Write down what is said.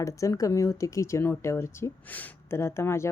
अडचण कमी होते किचन ओट्यावरची. तर आता माझ्या.